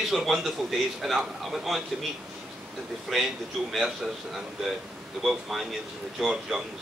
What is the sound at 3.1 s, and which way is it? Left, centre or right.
Speech, centre.